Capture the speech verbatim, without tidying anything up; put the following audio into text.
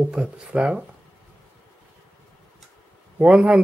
All-purpose flour, one hundred.